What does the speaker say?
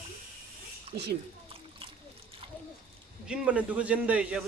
इसिन। जिन भने दुःख जेन्दै।